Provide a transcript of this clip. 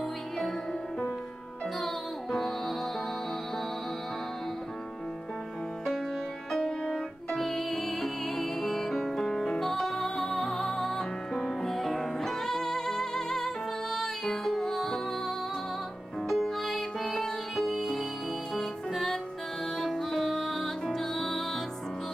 You go on. Near, far, wherever you are, I believe that the heart does go.